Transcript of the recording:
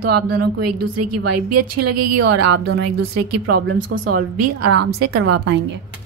तो आप दोनों को एक दूसरे की वाइब भी अच्छी लगेगी और आप दोनों एक दूसरे की प्रॉब्लम्स को सॉल्व भी आराम से करवा पाएंगे।